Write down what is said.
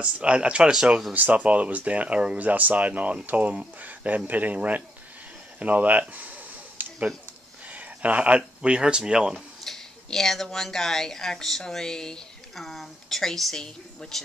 I try to show them stuff all that was down or was outside and all, and told them they haven't paid any rent and all that. But we heard some yelling. Yeah, the one guy actually, Tracy, which